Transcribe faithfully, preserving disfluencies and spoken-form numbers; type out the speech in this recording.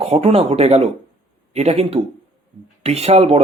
ঘটনা ঘটে গেল, এটা কিন্তু বিশাল বড়।